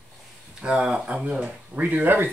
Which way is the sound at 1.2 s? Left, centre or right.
Right.